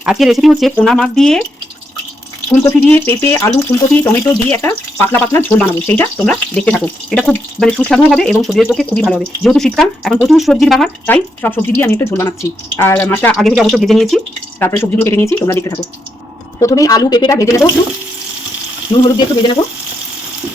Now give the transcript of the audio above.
আজকের রেসিপি হচ্ছে পোনা মাছ দিয়ে, ফুলকপি দিয়ে, পেঁপে, আলু, ফুলকপি, টমেটো দিয়ে একটা পাতলা পাতলা ঝোল বানাবো, সেইটা তোমরা দেখতে থাকো। এটা খুব মানে সুস্বাদু হবে এবং শরীরের পক্ষে খুবই ভালো হবে। যেহেতু শীতকাল, এখন প্রচুর সবজির বাহার, তাই সব সবজি দিয়ে আমি একটা ঝোল বানাচ্ছি। আর মাছটা আগে থেকে অবশ্য ভেজে নিয়েছি, তারপরে সবজিগুলো কেটে নিয়েছি, তোমরা দেখতে থাকো। প্রথমেই আলু পেঁপেটা ভেজে নেবো, একটু নুন হলুদ দিয়ে একটু ভেজে নেবো।